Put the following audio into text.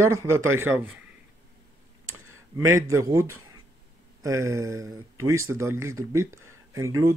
That I have made the wood twisted a little bit and glued.